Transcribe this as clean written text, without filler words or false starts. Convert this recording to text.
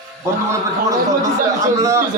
বর্তমানে প্রেক্ষাপটে আমরা।